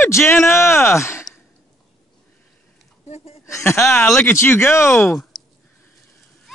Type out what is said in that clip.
Jenna! Look at you go.